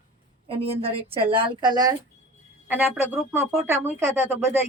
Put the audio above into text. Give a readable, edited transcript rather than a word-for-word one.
એની અંદર એક છે લાલ કલર. અને આપણે ગ્રુપમાં ફોટા મૂક્યા હતા તો બધા.